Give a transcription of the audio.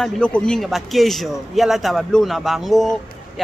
Biloko mingi bakege, ye alata babiloko na bango.